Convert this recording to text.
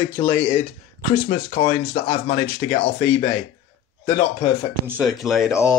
Circulated Christmas coins that I've managed to get off eBay. They're not perfect uncirculated at all.